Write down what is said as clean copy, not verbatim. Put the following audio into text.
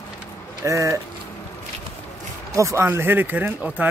Qof aan la heli karin oo.